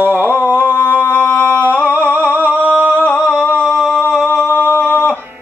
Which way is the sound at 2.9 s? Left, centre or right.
Left.